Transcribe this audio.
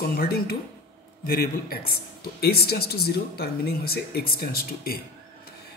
Converting to variable x. তো h tends to 0, তাৰ meaning হৈছে x tends to a.